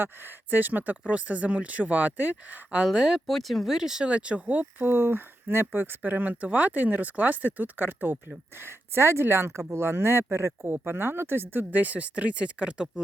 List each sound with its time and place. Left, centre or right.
0.5 s speech: right
2.8 s speech: centre
3.2 s speech: centre
3.8 s speech: centre; by 4.9 s right
4.9 s speech: right
8.6 s speech: right; by 12.9 s centre